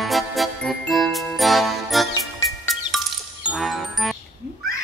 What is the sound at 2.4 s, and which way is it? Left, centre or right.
Music, centre.